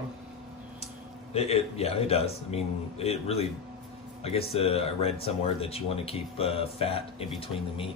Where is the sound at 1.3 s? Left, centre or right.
Centre.